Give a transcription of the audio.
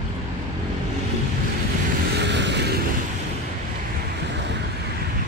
(no speech)